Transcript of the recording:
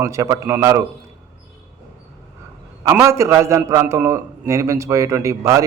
చేపట్టనున్నారు. అమరావతి రాజధాని ప్రాంతంలో నిర్మించబోయేటువంటి భారీ